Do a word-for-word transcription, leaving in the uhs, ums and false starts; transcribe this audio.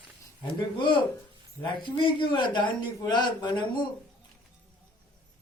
అందుకు లక్ష్మీకి కూడా దాన్ని కూడా మనము.